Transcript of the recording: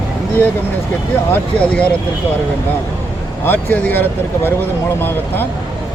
இந்திய கம்யூனிஸ்ட் கட்சி ஆட்சி அதிகாரத்திற்கு வர வேண்டும். ஆட்சி அதிகாரத்திற்கு வருவதன் மூலமாகத்தான்.